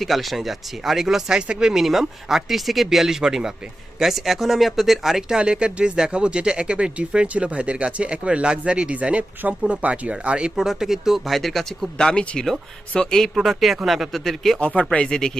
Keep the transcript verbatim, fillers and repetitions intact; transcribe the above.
কালেকশনে যাচ্ছি। আর এগুলো সাইজ থাকবে মিনিমাম আটত্রিশ থেকে বিয়াল্লিশ বডি মাপে। গাইস, এখন আমি আপনাদের আরেকটা আলিয়া কাট ড্রেস দেখাবো, যেটা একেবারে ডিফারেন্ট ছিল ভাইদের কাছে, একেবারে লাক্সারি ডিজাইনে, সম্পূর্ণ পার্টি ওয়্যার। আর এই প্রোডাক্টটা কিন্তু ভাইদের কাছে খুব দামি ছিল। সো এই প্রোডাক্টে এখন আমি আপনাদেরকে অফার প্রাইসে দেখিয়ে।